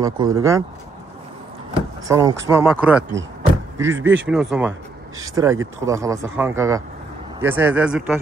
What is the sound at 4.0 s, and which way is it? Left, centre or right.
Speech, right.